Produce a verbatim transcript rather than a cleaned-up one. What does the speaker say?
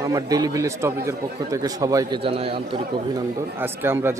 আমার daily village টপিকের পক্ষ থেকে সবাইকে জানাই আন্তরিক অভিনন্দন। আজকে আমরা।